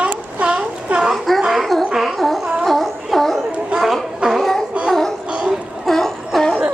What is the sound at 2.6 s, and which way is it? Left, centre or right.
Music, centre.